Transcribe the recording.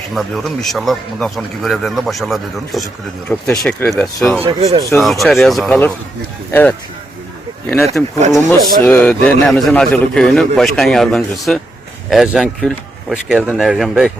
Diyorum. İnşallah bundan sonraki görevlerinde başarılar diliyorum. Teşekkür ediyorum. Çok teşekkür ederiz. Söz uçar, yazı kalır. Evet. Yönetim kurulumuz derneğimizin Hacılı Köyü'nün başkan yardımcısı Ercan Kül. Hoş geldin Ercan Bey.